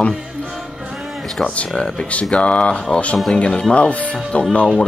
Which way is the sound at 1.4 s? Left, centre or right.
Left.